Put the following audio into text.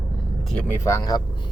วิทยุไม่ฟังครับ